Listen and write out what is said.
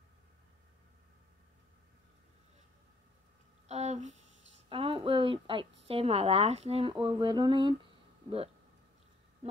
I don't really like say my last name or middle name, but.